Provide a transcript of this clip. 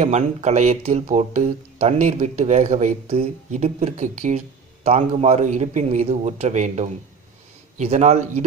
மண் கலயத்தில் போட்டு தண்ணீர் விட்டு வேக வைத்து இடுப்பிற்கு கீழ் தாங்குமாறு இடுப்பின் மீது ஊற்ற வேண்டும். இதனால்.